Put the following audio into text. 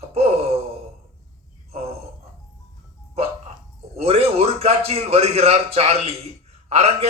அப்போ ஒரே ஒரு காட்சியில் வருகிறார் சார்லி. அரங்கே.